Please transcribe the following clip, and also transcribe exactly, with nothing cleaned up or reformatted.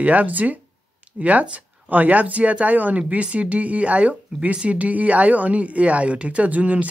FG H एफजिएच आयो अनि बिसिडिई आयो, बिसिडिई आयो अनि ए आयो, ठिक छ। जुन जुन।